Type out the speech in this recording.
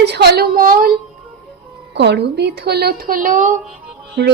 ঝলমল, করবি থলো থলো।